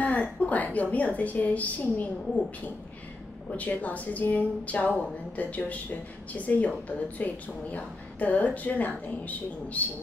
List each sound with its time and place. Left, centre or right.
0.0 s a sound: left
0.9 s speech: left
3.5 s speech: left